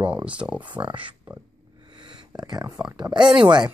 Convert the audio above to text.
While it was still fresh, but that kind of fucked up. Anyway.